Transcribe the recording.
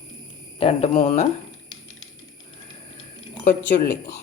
2-3 കൊച്ചുള്ളി.